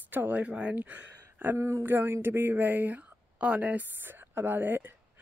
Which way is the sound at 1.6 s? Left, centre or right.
Right.